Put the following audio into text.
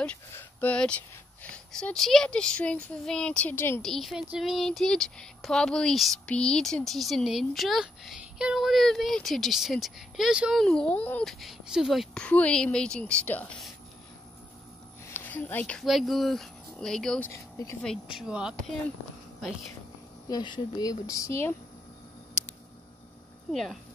But since he had the strength advantage and defense advantage, probably speed since he's a ninja, he had all the advantages since his own world, he survived pretty amazing stuff. Like regular Legos, like if I drop him, like you guys should be able to see him. Yeah.